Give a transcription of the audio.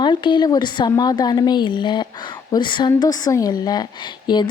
வாழ்க்கையில் ஒரு சமாதானமே இல்லை, ஒரு சந்தோஷம் இல்லை. எது.